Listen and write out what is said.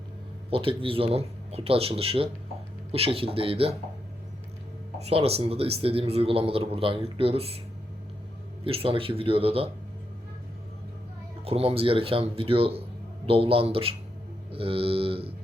BoTech Vizo'nun kutu açılışı bu şekildeydi. Sonrasında da istediğimiz uygulamaları buradan yüklüyoruz. Bir sonraki videoda da kurmamız gereken video downloader.